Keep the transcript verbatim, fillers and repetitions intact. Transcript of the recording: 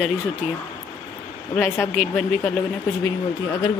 ही सोती है। भाई साहब गेट बंद भी कर लोगे ना, कुछ भी नहीं बोलती है। अगर।